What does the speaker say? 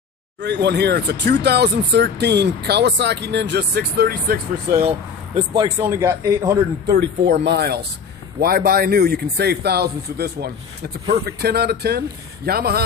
Great one here. It's a 2013 Kawasaki Ninja 636 for sale. This bike's only got 834 miles. Why buy new? You can save thousands with this one. It's a perfect 10 out of 10. Yamaha.